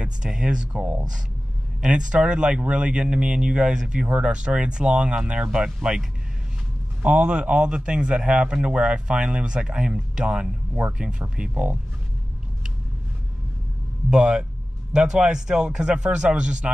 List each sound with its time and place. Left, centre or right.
0.0 s a man's voice: right
1.9 s a man's voice: right
7.0 s a man's voice: right
14.1 s a man's voice: centre